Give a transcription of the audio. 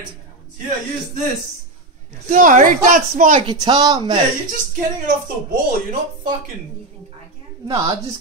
Here, use this. No, that's my guitar, mate. Yeah, you're just getting it off the wall. You're not fucking. You think I can? Nah, just.